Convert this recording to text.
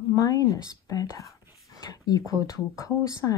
Minus beta equal to cosine.